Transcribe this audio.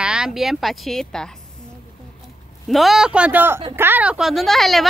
Bien pachitas. No, cuando, claro, cuando uno se levanta.